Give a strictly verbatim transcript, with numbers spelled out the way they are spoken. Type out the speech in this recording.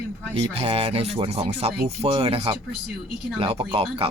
Repair ในส่วนของ Subwoofer นะครับ แล้วประกอบกับ